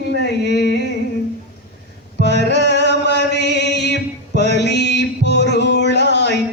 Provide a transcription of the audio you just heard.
இல்லையே. பரமனே இப்பலி பொருளாய்.